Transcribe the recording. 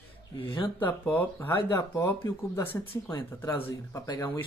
Jante da Pop, raio da Pop e o cubo da 150 traseiro, para pegar um.